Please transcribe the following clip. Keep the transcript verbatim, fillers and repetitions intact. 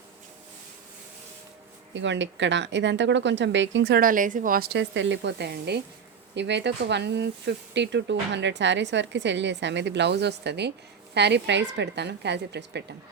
ఇగోండి ఇక్కడ ఇదంతా కూడా కొంచెం బేకింగ్ సోడాలు వేసి వాష్ చేస్తే వెళ్ళిపోతాయండి. ఇవైతే ఒక one fifty to two hundred saris వరకు సెల్ చేసాము. ఇది బ్లౌజ్ వస్తుంది. శారీ ప్రైస్ పెడతాను, క్యాల్సీ ప్రైస్ పెట్టాము.